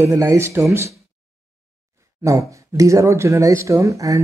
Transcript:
Generalized terms. Now these are all generalized terms, and